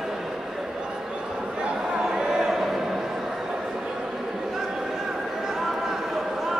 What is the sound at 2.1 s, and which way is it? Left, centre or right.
Music, centre.